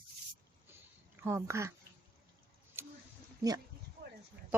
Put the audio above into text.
หอมค่ะ เนี่ย